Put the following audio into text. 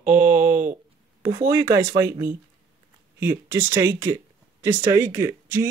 Oh. Before you guys fight me, here, just take it. Just take it.